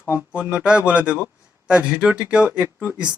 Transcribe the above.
সম্পূর্ণটাই বলে দেব, তাই ভিডিওটিকেও একটু।